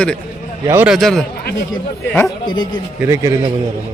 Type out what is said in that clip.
ಸರಿ, ಯಾವ ಅಜ್ಜಾರ್ದು? ಹಾಂ, ಹಿರೇಕೆರೆಯಿಂದ ಬಂದಾರ.